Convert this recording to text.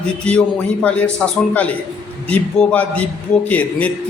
দ্বিতীয় মহিপালের শাসনকালে দিব্য বা দিব্যকের নেতৃত্বে।